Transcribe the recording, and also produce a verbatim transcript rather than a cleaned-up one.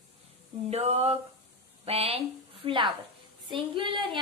Dog, pen, flower. Singular.